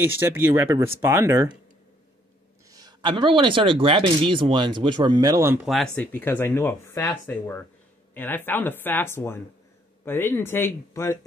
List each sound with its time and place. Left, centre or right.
0.0 s speech: centre
2.7 s speech: centre
5.7 s speech: centre